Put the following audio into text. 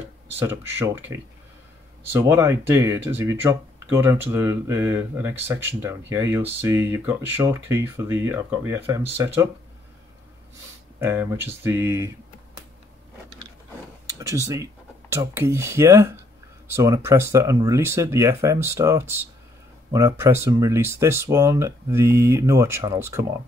set up a short key. So what I did is, if you go down to the next section down here, you'll see you've got the short key for the, I've got the FM set up, which is the top key here. So when I press that and release it, the FM starts. When I press and release this one, the NOAA channels come on.